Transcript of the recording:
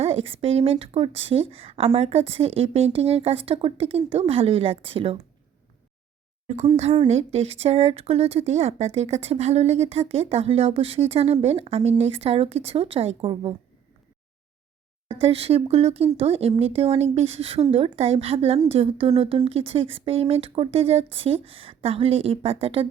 Experiment করছি। আমার কাছে এই পেন্টিংয়ের কাজটা করতে কিন্তু ভালোই লাগছিল। এরকম ধরনের টেক্সচার আর্টগুলো যদি আপনাদের কাছে ভালো লেগে থাকে তাহলে অবশ্যই জানাবেন, আমি নেক্সট আরও কিছু ট্রাই করব। পাতার শেপগুলো কিন্তু এমনিতেও অনেক বেশি সুন্দর, তাই ভাবলাম যেহেতু নতুন কিছু এক্সপেরিমেন্ট করতে যাচ্ছি তাহলে এই পাতাটা।